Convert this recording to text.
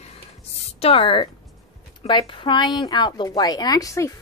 Start by prying out the white. And I actually